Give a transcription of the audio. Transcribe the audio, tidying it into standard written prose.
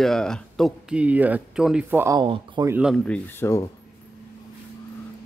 Toki 24-hour coin laundry. So.